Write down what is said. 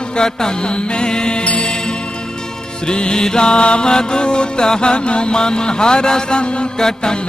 संकटं मे। श्रीरामदूत हनुमन् हर संकटं।